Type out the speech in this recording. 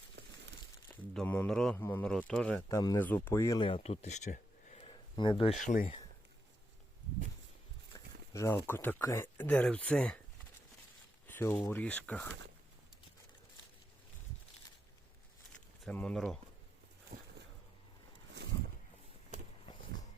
Тут до Монро, Монро теж там внизу поїли, а тут ще не дійшли. Жалко таке деревце. Все у орішках. Це Монро.